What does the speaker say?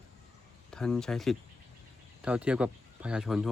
ท่านใช้สิทธิ์เท่าเทียบกับประชาชนทั่ว